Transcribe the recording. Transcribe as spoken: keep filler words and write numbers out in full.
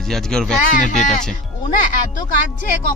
যে আজকে ওর ভ্যাকসিনের ডেট আছে। ও না এত কাঁদছে।